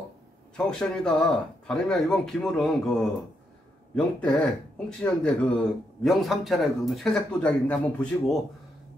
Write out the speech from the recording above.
청옥션입니다. 다름이 아니라 이번 기물은 그 명대 홍치년대 그 명삼채라 그 채색 도자기인데 한번 보시고.